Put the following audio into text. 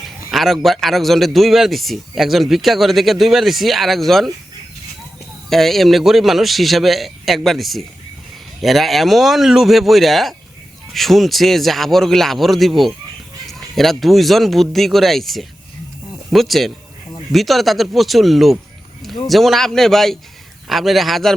আরেকবার আরেকজনকে দুইবার দিছি, একজন ভিক্ষা করে দেখে দুইবার দিছি, আরেকজন এমনি গরিব মানুষ হিসাবে একবার দিছি। এরা এমন লোভে পইরা শুনছে যে আবার গেলে আবারও দিব, এরা দুইজন বুদ্ধি করে আইছে, বুঝছেন? ভিতরে তাদের প্রচুর লোভ। যেমন আপনি ভাই, আপনার হাজার।